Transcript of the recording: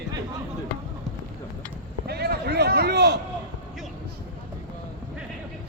벌려 벌려.